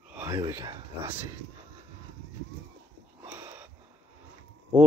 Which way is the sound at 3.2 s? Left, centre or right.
Centre.